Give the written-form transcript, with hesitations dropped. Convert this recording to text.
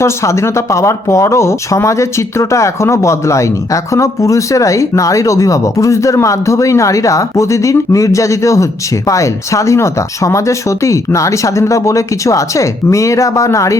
স্বাধীনতা পাওয়ার পরও সমাজের চিত্রটা এখনো বদলায়নি। এখনো পুরুষেরাই নারীর অভিভাবক। পুরুষদের মাধ্যমেই নারীরা প্রতিদিন নির্যাতিত হচ্ছে। পায়েল, স্বাধীনতা সমাজে সত্যি নারী স্বাধীনতা বলে কিছু আছে? মেয়েরা বা নারী